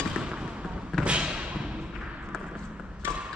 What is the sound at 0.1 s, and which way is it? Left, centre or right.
Basketball bounce, right.